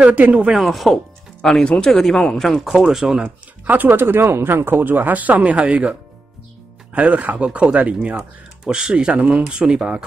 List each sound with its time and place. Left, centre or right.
0.0 s speech: right
0.5 s speech: centre
1.4 s speech: centre
2.7 s speech: centre
3.6 s speech: right; by 10.0 s centre